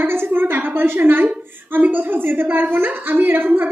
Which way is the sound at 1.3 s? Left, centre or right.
Right.